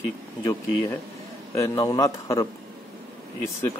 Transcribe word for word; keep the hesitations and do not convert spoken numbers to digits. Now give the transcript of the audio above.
की जो की है। नवनाथ हरब इस।